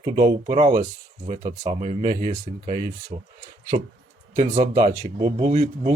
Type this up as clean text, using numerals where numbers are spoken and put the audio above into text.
Туди упиралось в этот самый, в м'ягесеньке і все. Щоб тензодатчик, бо були.